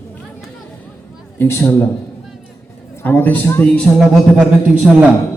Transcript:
ইনশাল্লাহ আমাদের সাথে ইনশাল্লাহ বলতে পারবেন তো? ইনশাল্লাহ।